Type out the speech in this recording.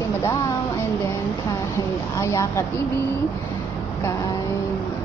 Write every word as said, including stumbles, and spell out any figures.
Madam, and then kay Ayaka T V, kay